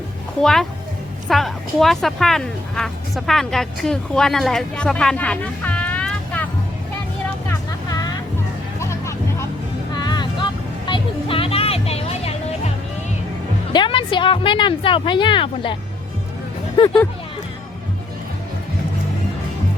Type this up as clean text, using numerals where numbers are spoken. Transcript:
ຂົວສະພານ ສະພານກໍຄືຂົວນັ້ນแหละ สะพานหัน นะคะ กลับแค่นี้เรากลับนะคะ ค่ะ ก็ไปถึงช้าได้ แต่ว่าอย่าเลยแถวนี้ ດຽວມັນຊິອອກແມ່ນ້ຳເຈົ້າພະຍາພຸ້ນແຫຼະ.